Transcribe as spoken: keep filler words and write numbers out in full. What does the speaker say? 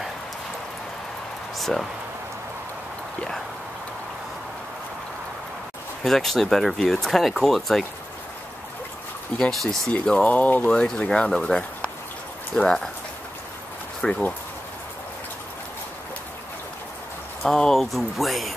So, yeah. Here's actually a better view. It's kinda cool. It's like, you can actually see it go all the way to the ground over there. Look at that. It's pretty cool. All the way.